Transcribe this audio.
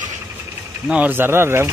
ना और ज़र्रा रेव।